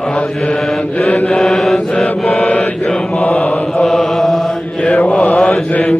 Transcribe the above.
འདི་ནས་ཚེ་འཕོས་གྱུར་མ་ཐག། སྐྱེ་བ་གཞན།